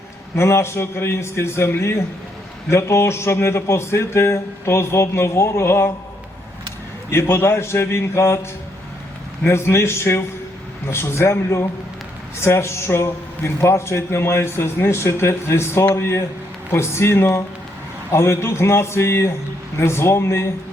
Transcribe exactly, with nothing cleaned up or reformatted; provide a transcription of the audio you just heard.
На нашій українській землі, для того, щоб не допустити того злобного ворога і подальше він кат не знищив нашу землю, все, що він бачить, намагається знищити з історії постійно, але дух нації незломний.